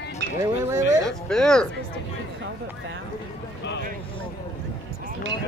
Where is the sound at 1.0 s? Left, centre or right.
Centre.